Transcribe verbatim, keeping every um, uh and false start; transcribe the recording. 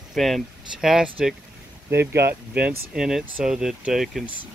Fantastic. They've got vents in it so that they can